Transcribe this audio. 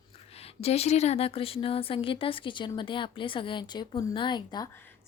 जय श्री राधाकृष्ण. संगीतास किचनमध्ये आपले सगळ्यांचे पुन्हा एकदा.